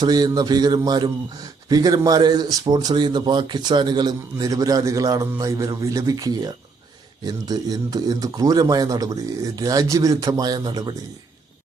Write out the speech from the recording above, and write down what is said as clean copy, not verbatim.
ചെയ്യുന്ന ഭീകരന്മാരും ഭീകരന്മാരെ സ്പോൺസർ ചെയ്യുന്ന പാകിസ്ഥാനികളും നിരപരാധികളാണെന്ന് ഇവർ വിലപിക്കുകയാണ്. എന്ത് എന്ത് എന്ത് ക്രൂരമായ നടപടി, രാജ്യവിരുദ്ധമായ നടപടി.